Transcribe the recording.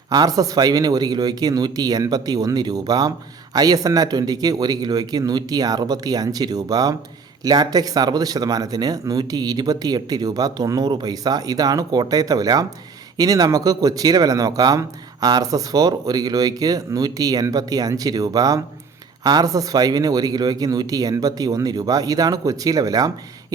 RSS 5-ന് ഒരു കിലോയ്ക്ക് 181 രൂപ. ISNR 20-ക്ക് ഒരു കിലോയ്ക്ക് 165 രൂപ. ലാറ്റക്സ് 60 ശതമാനത്തിന് 128 രൂപ 90 പൈസ. ഇതാണ് കോട്ടയത്തെ വില. ഇനി നമുക്ക് കൊച്ചിയിലെ വില നോക്കാം. RSS 4 ഒരു കിലോയ്ക്ക് 185 രൂപ. RSS 5-ന് ഒരു കിലോയ്ക്ക് 181 രൂപ. ഇതാണ് കൊച്ചിയിലെ വില.